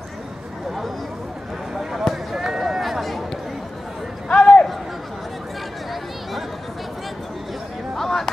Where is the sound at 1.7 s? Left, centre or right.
Centre.